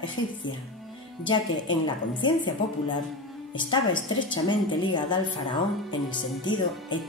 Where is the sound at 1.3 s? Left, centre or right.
Centre.